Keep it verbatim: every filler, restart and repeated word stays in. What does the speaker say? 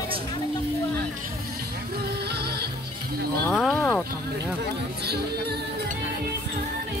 Wow, tamiya.